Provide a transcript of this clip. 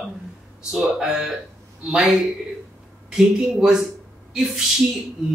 So my thinking was, if she